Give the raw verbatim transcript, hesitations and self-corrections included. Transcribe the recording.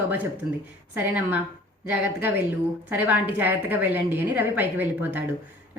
శోభ చెప్తుంది. సరేనమ్మా, జాగ్రత్తగా వెళ్ళు. సరే ఆంటీ, జాగ్రత్తగా వెళ్ళండి అని రవి పైకి వెళ్ళిపోతాడు.